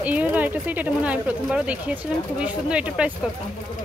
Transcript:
এই হলো একটা সেট, এটা মনে হয় আমি প্রথমবারও দেখিয়েছিলাম, খুবই সুন্দর। এটা প্রাইস কত?